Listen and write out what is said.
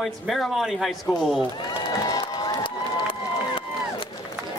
Points, Miramonte High School.